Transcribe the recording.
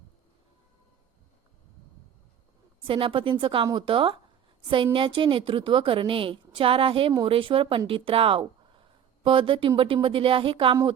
सेनापतींचं काम होतं सैन्याचे नेतृत्व करणे. 4 आहे मोरेश्वर पंडितराव. पद टिंबटिंब दिले आहे. काम होतं.